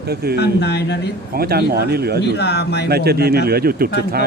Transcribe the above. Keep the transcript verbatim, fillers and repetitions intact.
ก็คือ ท่านนายนฤทธิ์ ของอาจารย์หมอนี่เหลืออยู่ นิลามัยวงศ์ ในเจดีย์นี่เหลืออยู่จุดสุดท้าย